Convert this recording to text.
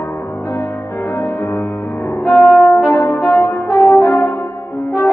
(no speech)